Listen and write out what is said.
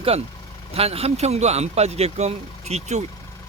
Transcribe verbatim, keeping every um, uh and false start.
그러니까 단 한 평도 안 빠지게끔 뒤쪽.